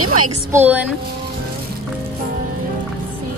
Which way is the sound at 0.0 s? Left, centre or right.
Right.